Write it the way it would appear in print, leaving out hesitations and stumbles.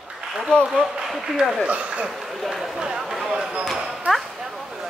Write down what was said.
Over, over. Over.